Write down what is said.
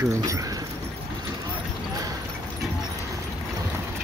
Mushrooms.